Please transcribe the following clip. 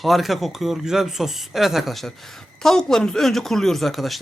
Harika kokuyor. Güzel bir sos. Evet arkadaşlar. Tavuklarımızı önce kuruluyoruz arkadaşlar.